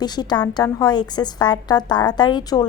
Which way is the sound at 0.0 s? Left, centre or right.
Centre.